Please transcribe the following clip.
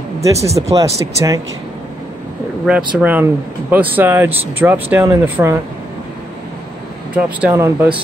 This is the plastic tank. It wraps around both sides, drops down in the front, drops down on both